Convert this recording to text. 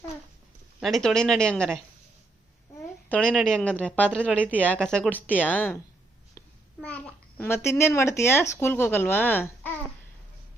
ನಡಿ, ತೊಳಿ ನಡಿ ಹಂಗಾರೆ. ತೊಳಿ ನಡಿ ಹಂಗಂದ್ರೆ. ಪಾತ್ರೆ ತೊಳಿತೀಯಾ? ಕಸ ಗುಡಿಸ್ತೀಯಾ? ಮತ್ತೆ ಇನ್ನೇನು ಮಾಡ್ತೀಯಾ? ಸ್ಕೂಲ್ಗೆ ಹೋಗಲ್ವಾ?